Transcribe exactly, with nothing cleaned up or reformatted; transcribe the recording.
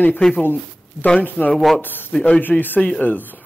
Many people don't know what the O G C is.